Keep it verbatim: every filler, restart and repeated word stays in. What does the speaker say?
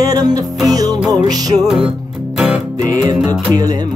Him to feel more assured. Then they'll kill him.